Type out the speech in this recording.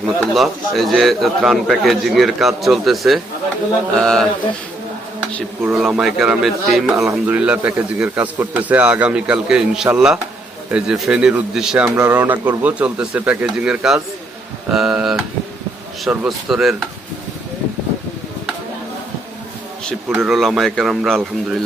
রহমতুল্লাহ। এই যে ত্রাণ প্যাকেজিং এর কাজ চলতেছে, শিবপুর ওলামায়ে কেরামের টিম আলহামদুলিল্লাহ প্যাকেজিং এর কাজ করতেছে। আগামীকালকে ইনশাল্লাহ এই যে ফেনীর উদ্দেশ্যে আমরা রওনা করব। চলতেছে প্যাকেজিং এর কাজ। সর্বস্তরের শিবপুরের ওলামায়ে কেরামরা আলহামদুলিল্লাহ।